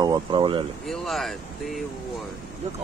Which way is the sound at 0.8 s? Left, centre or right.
Centre.